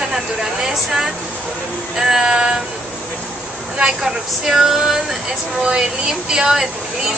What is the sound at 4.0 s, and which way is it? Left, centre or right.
A woman's voice, centre.